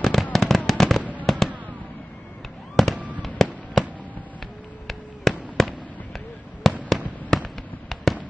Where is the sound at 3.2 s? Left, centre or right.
Centre.